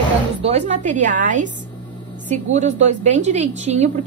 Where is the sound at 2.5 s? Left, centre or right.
Right.